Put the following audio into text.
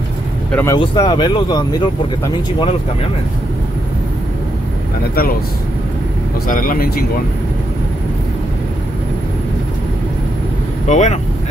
Pero me gusta verlos, los admiro porque están bien chingones los camiones. La neta los arreglan bien chingón. Pero bueno.